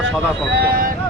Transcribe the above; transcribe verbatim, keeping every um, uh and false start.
সদা তৎপর।